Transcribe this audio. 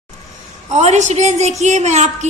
और स्टूडेंट्स देखिए, मैं आपकी